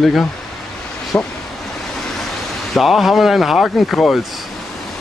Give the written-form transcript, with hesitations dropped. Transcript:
So. Da haben wir ein Hakenkreuz.